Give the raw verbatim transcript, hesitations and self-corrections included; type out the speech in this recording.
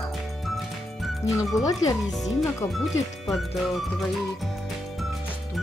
Не, ну была для резинок, а будет под э, твои.